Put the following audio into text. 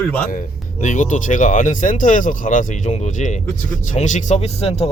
만? 네. 근데 이것도 제가 아는 센터에서 갈아서 이 정도지. 그치. 정식 서비스 센터.